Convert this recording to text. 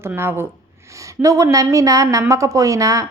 నువ్వు నమ్మినా నమ్మకపోయినా.